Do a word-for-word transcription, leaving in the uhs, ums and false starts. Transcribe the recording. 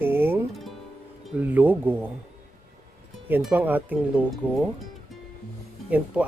Ating logo. Yan po ang ating logo. Yan po.